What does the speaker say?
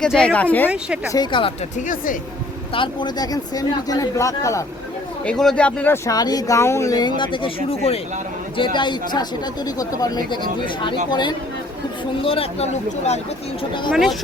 যেরকম হয় সেটা। সেই কালারটা, ঠিক আছে। তারপরে দেখেন সেম ডিজাইনের ব্ল্যাক কালার। এগুলো দিয়ে আপনারা শাড়ি, গাউন, লেহেঙ্গা থেকে শুরু করে যেটা ইচ্ছা সেটা তৈরি করতে পারবেন। দেখেন যদি শাড়ি পরেন খুব সুন্দর একটা লুক চলে আসবে। 300 টাকা মানে।